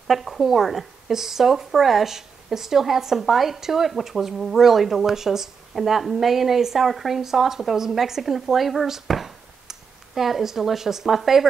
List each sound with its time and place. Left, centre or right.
0.1 s speech: centre